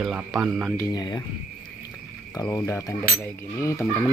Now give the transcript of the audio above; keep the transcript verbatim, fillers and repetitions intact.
delapan nantinya ya. Kalau udah tempel kayak gini teman-teman.